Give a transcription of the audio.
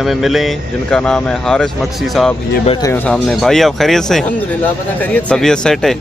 हमें मिले जिनका नाम है हारिस मक्सी साहब, ये बैठे हैं सामने। भाई आप खैरियत से? अल्हम्दुलिल्लाह, पता खैरियत से। तबीयत सेट है?